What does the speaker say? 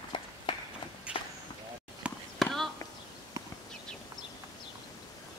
No.